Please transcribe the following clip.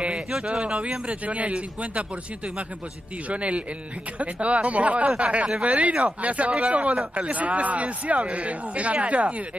28 de noviembre tenía el 50% de imagen positiva. Yo en todas... ¿Cómo? Ceferino, es un presidenciable.